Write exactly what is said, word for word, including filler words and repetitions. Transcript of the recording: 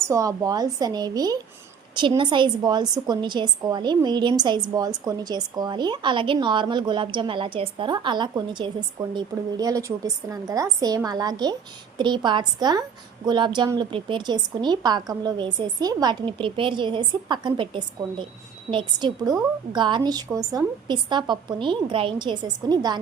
So ఆ balls అనేవి చిన్న సైజ్ బాల్స్ కొన్ని చేసుకోవాలి, medium size balls కొన్ని చేసుకోవాలి. అలాగే నార్మల్ గులాబ్ జామ్ ఎలా చేస్తారో అలా కొన్ని చేసేసుకోండి. ఇప్పుడు వీడియోలో చూపిస్తున్నాను కదా, సేమ్ అలాగే త్రీ పార్ట్స్గా గులాబ్ జాములు ప్రిపేర్ చేసుకుని పాకంలో వేసేసి వాటిని ప్రిపేర్ చేసేసి పక్కన పెట్టేసుకోండి. నెక్స్ట్ ఇప్పుడు గార్నిష్ కోసం పిస్తా పప్పుని గ్రైండ్ చేసేసుకుని దాన్ని.